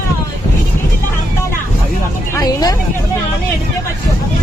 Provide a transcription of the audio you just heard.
ഇടുക്കി ജില്ല ഹർത്താലാ. അതിന്? ആന എടുത്തേ പറ്റൂ.